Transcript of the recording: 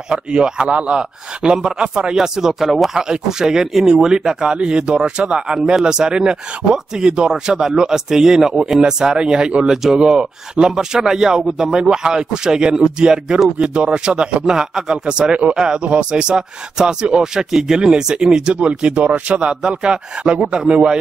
Xor iyo xalaal ah. Lambar 4 ayaa sidoo kale waxa ay ku sheegeen inay weli dhaqaalihii doorashada aan meel la saarin, waqtigii doorashada loo asteeyeyna uu ina saaran yahay oo la joogo. Lambar 5 ayaa ugu dambayn waxa ay ku sheegeen u diyaargarowgii doorashada xubnaha aqalka sare oo aad u hoosaysa, taasi oo shaki gelinaysa inay jadwalkii doorashada dalka lagu dhaqmi waayo.